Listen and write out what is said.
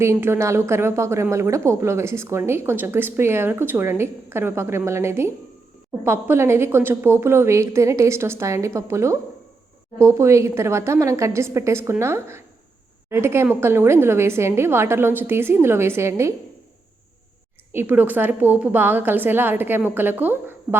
దీంట్లో 4 కరివేపాకు రెమ్మలు కూడా పోపులో వేసేసుకోండి. కొంచెం క్రిస్పీ అయ్యే వరకు చూడండి కరివేపాకు రెమ్మలు అనేది. పప్పులు అనేది కొంచెం పోపులో వేగితేనే టేస్ట్ వస్తాయండి పప్పులు. పోపు వేగిన తర్వాత మనం కట్ చేసి పెట్టేసుకున్న అరటికాయ ముక్కలను కూడా ఇందులో వేసేయండి. వాటర్లోంచి తీసి ఇందులో వేసేయండి. ఇప్పుడు ఒకసారి పోపు బాగా కలిసేలా అరటికాయ ముక్కలకు.